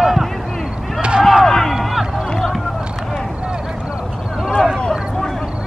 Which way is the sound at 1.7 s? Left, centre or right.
Centre.